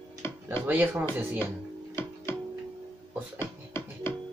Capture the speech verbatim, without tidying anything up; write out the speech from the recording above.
Las vallas, ¿cómo se hacían? O sea, ay, ay, ay.